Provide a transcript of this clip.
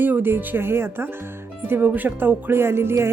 येऊ द्यायची आहे. आता इथे बघू शकता उकळी आलेली आहे.